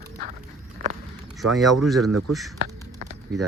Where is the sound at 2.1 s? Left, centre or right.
Right.